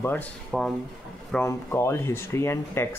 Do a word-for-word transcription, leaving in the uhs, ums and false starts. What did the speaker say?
From from call history and text.